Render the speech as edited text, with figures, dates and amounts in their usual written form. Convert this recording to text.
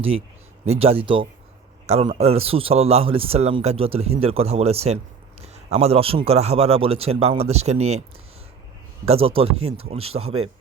নির্যাতিত, কারণ আল্লাহ রসুল সাল্লাহ সাল্লাম গাজওয়াতুল হিন্দের কথা বলেছেন। আমাদের অসংখ্য রাহাবারা বলেছেন বাংলাদেশকে নিয়ে গাজওয়াতুল হিন্দ অনুষ্ঠিত হবে।